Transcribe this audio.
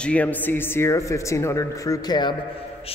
GMC Sierra 1500 Crew Cab.